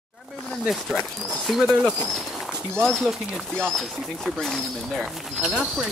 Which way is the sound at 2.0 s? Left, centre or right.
Centre.